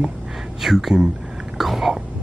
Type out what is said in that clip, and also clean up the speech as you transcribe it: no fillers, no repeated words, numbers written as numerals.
You can go.